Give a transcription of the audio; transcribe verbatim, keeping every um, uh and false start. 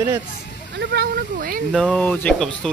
Minutes. I know, but I want to go in. No, Jacob's too.